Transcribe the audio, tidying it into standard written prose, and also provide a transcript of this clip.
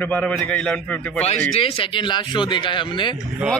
12 बजे का 11:50। First day second last show देखा है हमने। बहुत।